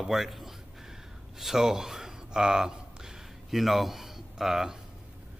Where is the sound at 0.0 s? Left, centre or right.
Centre.